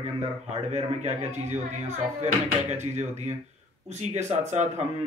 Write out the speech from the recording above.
के अंदर हार्डवेयर में क्या क्या चीज़ें होती हैं, सॉफ्टवेयर में क्या क्या चीज़ें होती हैं। उसी के साथ साथ हम